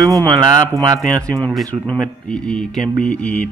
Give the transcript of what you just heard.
Le moman la, pou maten an, si moun vle soutni, nou mèt kenbe.